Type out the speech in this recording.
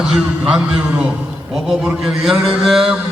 ರಾಜೀವ್ ಗಾಂಧಿಯವರು. ಒಬ್ಬೊಬ್ಬರ ಕೈಲಿ ಎರಡಿದೆ.